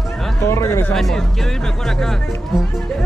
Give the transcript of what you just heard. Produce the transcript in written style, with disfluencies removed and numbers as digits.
Todos regresamos. Ay, sí, quiero ir mejor acá.